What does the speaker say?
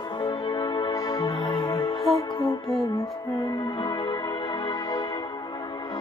My huckleberry friend.